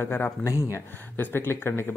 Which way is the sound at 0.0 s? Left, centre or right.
Left.